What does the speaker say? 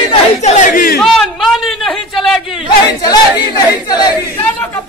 नहीं चलेगी। मन मानी नहीं चलेगी, नहीं चलेगी, नहीं चलेगी। किसानों का।